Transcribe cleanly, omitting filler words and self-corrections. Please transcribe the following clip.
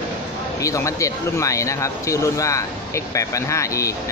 ปี 2007 รุ่นใหม่นะครับ ชื่อรุ่นว่า X85E.